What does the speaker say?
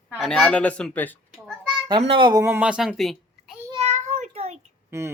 आणि आलं लसूण पेस्ट. हो. थांब ना बाबू, मम्मा सांगते.